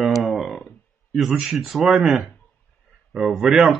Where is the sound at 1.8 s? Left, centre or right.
Centre.